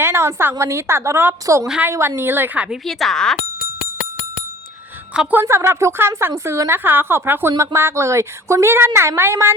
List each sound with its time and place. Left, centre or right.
0.0 s a woman's voice: right
2.8 s speech: centre
5.3 s a woman's voice: right